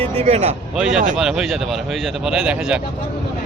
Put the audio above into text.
দিবে না। হয়ে যেতে পারে, হয়ে যেতে পারে, হয়ে যেতে পারে, দেখা যাক।